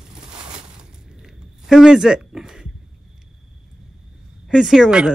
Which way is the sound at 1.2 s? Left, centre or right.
Centre.